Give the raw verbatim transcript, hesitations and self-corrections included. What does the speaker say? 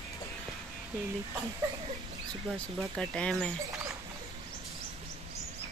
ये देखिए सुबह सुबह का टाइम है।